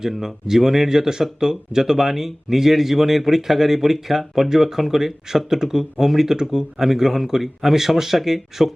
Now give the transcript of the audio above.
জন্য। জীবনের যত সত্য, যত বাণী, নিজের জীবনের পরীক্ষাগারে পরীক্ষা পর্যবেক্ষণ করে সত্যটুকু, অমৃতটুকু আমি গ্রহণ করি। আমি সমস্যাকে শক্তি।